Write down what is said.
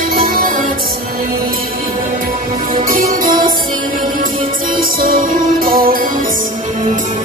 不遲，經過時之數保持。